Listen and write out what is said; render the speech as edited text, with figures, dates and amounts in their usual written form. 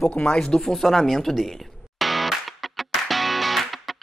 Pouco mais do funcionamento dele.